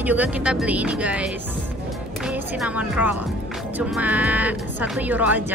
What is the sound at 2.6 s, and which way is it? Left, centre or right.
A woman's voice, centre.